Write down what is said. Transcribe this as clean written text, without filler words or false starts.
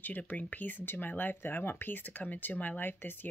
You to bring peace into my life, that I want peace to come into my life this year.